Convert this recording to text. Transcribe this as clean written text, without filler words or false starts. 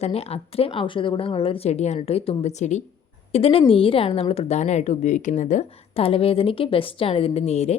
തന്നെ അത്രയും ഔഷധ ഗുണങ്ങളുള്ള ഒരു ചെടിയാണ് കേട്ടോ ഈ തുമ്പച്ചെടി. ഇതിൻ്റെ നീരാണ് നമ്മൾ പ്രധാനമായിട്ടും ഉപയോഗിക്കുന്നത്. തലവേദനയ്ക്ക് ബെസ്റ്റാണ് ഇതിൻ്റെ നീര്.